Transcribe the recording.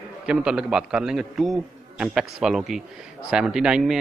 के मुतल्लिक बात कर लेंगे। 2 एम्पेक्स वालों की 79 में।